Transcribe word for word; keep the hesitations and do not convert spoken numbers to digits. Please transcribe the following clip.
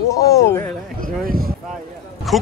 Wow. Guck.